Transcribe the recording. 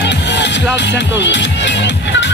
Club Sentosa.